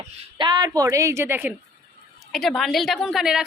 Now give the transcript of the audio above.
তারপর এই যে দেখেন, এটা বান্ডেলটা কোনখানে রাখ।